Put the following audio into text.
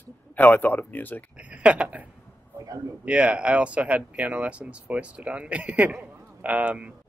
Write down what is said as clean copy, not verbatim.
how I thought of music. Yeah, I also had piano lessons foisted on me.